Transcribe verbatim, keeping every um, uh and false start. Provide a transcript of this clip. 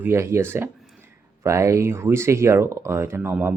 আহি আছে, প্ৰায় হৈছেহি আৰু। এতিয়া নমা।